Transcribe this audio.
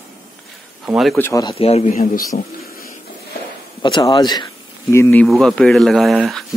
हमारे कुछ और हथियार भी हैं दोस्तों। अच्छा, आज ये नींबू का पेड़ लगाया।